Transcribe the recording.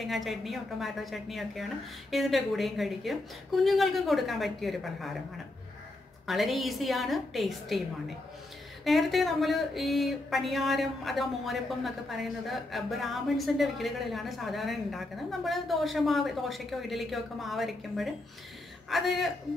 തേങ്ങാ ചട്നിയോ ടൊമാറ്റോ ചട്നിയോ ഒക്കെയാണ് ഇതിന്റെ കൂടെയും കഴിക്കുക. കുഞ്ഞുങ്ങൾക്കും കൊടുക്കാൻ പറ്റിയൊരു പലഹാരമാണ്. വളരെ ഈസിയാണ്, ടേസ്റ്റിയുമാണ്. നേരത്തെ നമ്മൾ ഈ പനിയാരം അഥവാ മോരപ്പം എന്നൊക്കെ പറയുന്നത് ബ്രാഹ്മിൺസിൻ്റെ വീടുകളിലാണ് സാധാരണ ഉണ്ടാക്കുന്നത്. നമ്മൾ ദോശയ്ക്കോ ഇഡലിക്കോ ഒക്കെ മാവരയ്ക്കുമ്പോൾ അത്